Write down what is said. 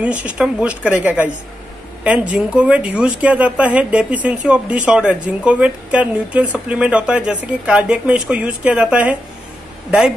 Immune system boost करेगा guys. And Zincovit use किया जाता है deficiency of disorder. Zincovit का न्यूट्रिएंट सप्लीमेंट होता है, जैसे कि कार्डियक में इसको यूज किया जाता है।